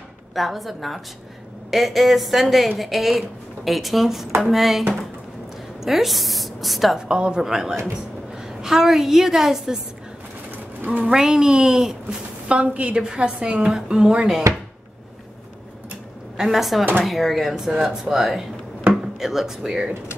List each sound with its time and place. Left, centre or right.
0.3 s a woman's voice: centre
5.9 s a woman's voice: centre
7.0 s a woman's voice: centre
11.1 s a woman's voice: centre
16.3 s a woman's voice: centre